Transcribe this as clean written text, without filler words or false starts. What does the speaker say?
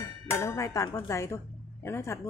Và hôm nay toàn con giày thôi, em nói thật luôn.